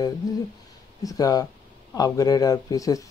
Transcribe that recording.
इसका अपग्रेड और पीसेस।